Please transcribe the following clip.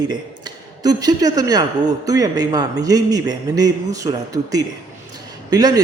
တယ်။သူဖြစ်ပျက်သမျှကိုသူ့ရဲ့မိန်းမမရိပ်မိပဲမနေဘူးဆိုတာသူသိတယ်။ဘိလပ်မြေ။